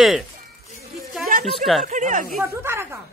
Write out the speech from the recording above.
किसका?